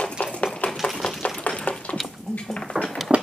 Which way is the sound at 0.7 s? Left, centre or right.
Centre.